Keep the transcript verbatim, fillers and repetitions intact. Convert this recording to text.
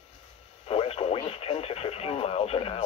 West winds ten to fifteen miles an hour.